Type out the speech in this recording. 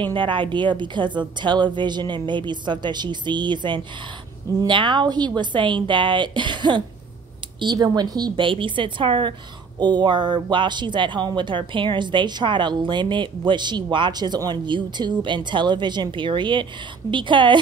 That idea because of television and maybe stuff that she sees. And now he was saying that even when he babysits her or while she's at home with her parents, they try to limit what she watches on YouTube and television, period, because